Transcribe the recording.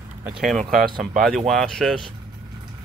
I came across some body washes.